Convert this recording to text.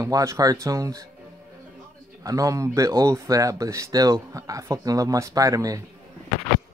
Watch cartoons. I know I'm a bit old for that, but still, I fucking love my Spider-Man.